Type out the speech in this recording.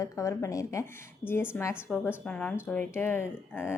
Cover பண்ணியிருக்கேன். GS maths focus பண்ணலான்னு சொல்லிட்டு.